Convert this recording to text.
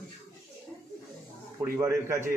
পরিবারের কাছে।